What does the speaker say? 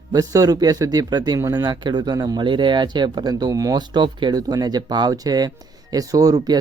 200 રૂપિયા સુધી પ્રતિ મણના ખેડૂતોને મળી રહ્યા છે, પરંતુ મોસ્ટ ઓફ ખેડૂતોને જે ભાવ છે એ 100 રૂપિયા.